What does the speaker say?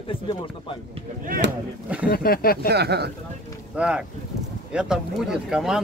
Это себе можно на память. Так, это будет команда.